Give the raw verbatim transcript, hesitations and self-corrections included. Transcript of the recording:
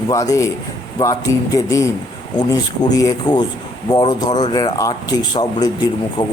বাদে বা তিনটে দিন উনিশ, কুড়ি, একুশ বড় ধরনের আর্থিক সমৃদ্ধির মুখোমুখি।